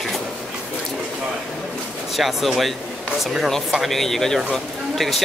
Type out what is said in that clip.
之处。下次我什么时候能发明一个，就是说这个。